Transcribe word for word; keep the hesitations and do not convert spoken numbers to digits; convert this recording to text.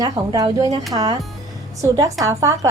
ของเราด้วยนะคะ ศูนย์รักษาฝ้ากระ